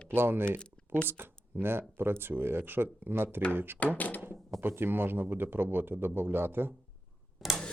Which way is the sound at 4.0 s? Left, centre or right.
Left.